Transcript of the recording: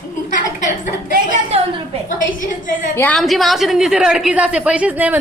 ते घ्या 2 रुपये. या आमची मावशी तर नुसती रडकीच असते, पैसेच नाही.